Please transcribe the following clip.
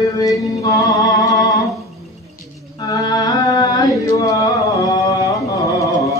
Ringo ayo.